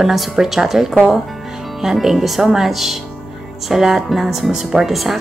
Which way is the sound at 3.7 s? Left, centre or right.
Centre.